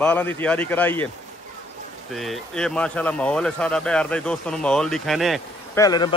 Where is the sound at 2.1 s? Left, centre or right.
Centre.